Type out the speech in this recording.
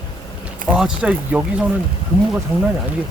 아, 진짜 여기서는 근무가 장난이 아니겠.